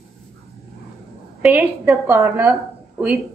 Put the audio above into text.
Paste the corner with